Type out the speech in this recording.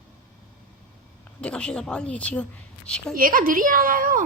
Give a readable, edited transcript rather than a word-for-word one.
근데 갑시다, 빨리. 지금 시간. 얘가 느리잖아요.